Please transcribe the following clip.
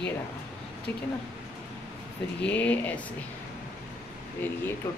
ये रहा, ठीक है ना। फिर ये ऐसे, फिर ये टोटल।